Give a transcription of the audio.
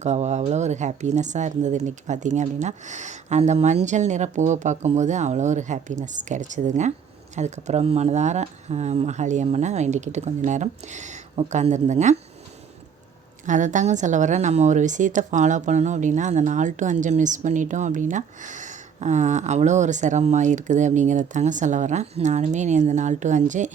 அவ்வளோ ஒரு ஹாப்பினஸ்ஸாக இருந்தது இன்றைக்கி பார்த்திங்க அப்படின்னா. அந்த மஞ்சள் நிற பூவை பார்க்கும்போது அவ்வளோ ஒரு ஹாப்பினஸ் கிடச்சிதுங்க. அதுக்கப்புறம் மனதார மகாளியம்மனை வேண்டிக்கிட்டு கொஞ்சம் நேரம் உட்காந்துருந்தேங்க. அதை தாங்க சொல்ல வரேன், நம்ம ஒரு விஷயத்தை ஃபாலோ பண்ணணும் அப்படின்னா அந்த 4 to 5 miss பண்ணிட்டோம் அப்படின்னா அவ்வளோ ஒரு சிரமமாக இருக்குது அப்படிங்கிறத தாங்க சொல்ல வரேன். நானுமே அந்த 4 to 5.